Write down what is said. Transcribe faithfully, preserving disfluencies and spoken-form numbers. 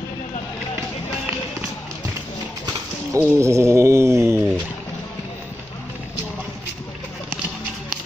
Oh.